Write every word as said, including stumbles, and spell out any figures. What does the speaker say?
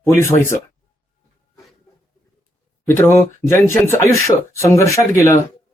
Police व्हायचं. मित्र हो, ज्यांचं आयुष्य संघर्षात गेलं.